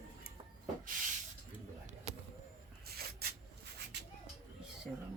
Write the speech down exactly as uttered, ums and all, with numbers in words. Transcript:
Isa.